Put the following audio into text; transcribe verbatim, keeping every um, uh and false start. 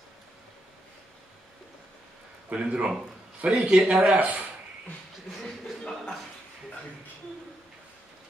Палиндром. Фрики эр эф.